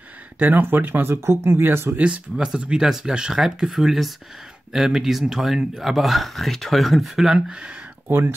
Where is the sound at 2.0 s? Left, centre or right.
Centre.